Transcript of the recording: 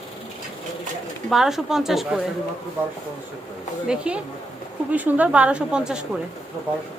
1250 করে। মাত্র 1250 টাকা। দেখি, খুবই সুন্দর, 1250 করে। মাত্র 1200।